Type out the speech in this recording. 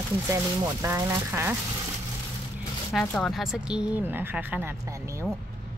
กุญแจรีโมทได้นะคะ หน้าจอทัชสกรีนนะคะ ขนาด 8 นิ้ว